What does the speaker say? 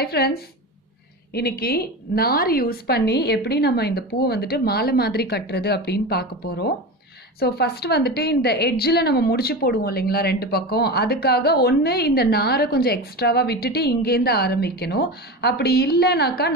Hi friends, இன்னைக்கு நார் use பண்ணி எப்படி நம்ம இந்த பூவை வந்துட்டு மாலை மாதிரி கட்டுறது அப்படின்னு பார்க்க போகிறோம். ஸோ ஃபஸ்ட்டு வந்துட்டு இந்த எட்ஜில் நம்ம முடிச்சு போடுவோம் இல்லைங்களா ரெண்டு பக்கம், அதுக்காக ஒன்று இந்த நாரை கொஞ்சம் எக்ஸ்ட்ராவாக விட்டுட்டு இங்கேருந்து ஆரம்பிக்கணும். அப்படி இல்லைனாக்கா